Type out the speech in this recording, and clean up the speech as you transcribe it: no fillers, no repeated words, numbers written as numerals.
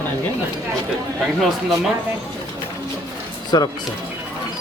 Okay, pension వస్తుందమ్మా? Sir, ఒకసారి.